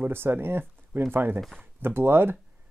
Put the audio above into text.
Would have said, we didn't find anything. The blood.